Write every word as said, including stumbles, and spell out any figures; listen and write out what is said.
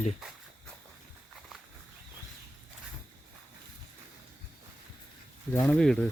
ഇതാണ് വീട്.